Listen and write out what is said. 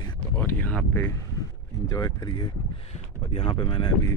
और यहाँ पे इंजॉय करिए। और यहाँ पे मैंने अभी।